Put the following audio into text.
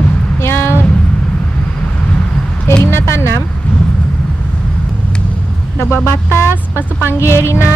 Yang Erina tanam. Dah buat batas, lepas tu panggil Erina.